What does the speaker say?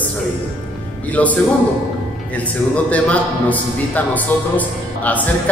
Nuestra vida. Y lo segundo, el segundo tema nos invita a nosotros a hacer